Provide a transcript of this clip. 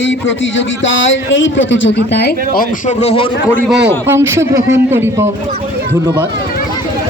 এই প্রতিযোগিতায় এই প্রতিযোগিতায় অংশগ্রহণ করিব। অংশগ্রহণ করিব। ধন্যবাদ।